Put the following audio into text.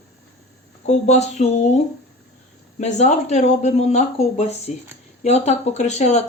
Ковбасу ми завжди робимо на ковбасі. Я отак покришила.